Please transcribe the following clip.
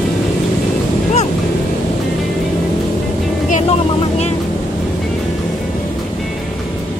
Pulang. Gendong sama mamanya.